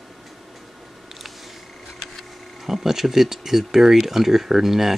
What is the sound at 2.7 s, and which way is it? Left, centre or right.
Speech, centre.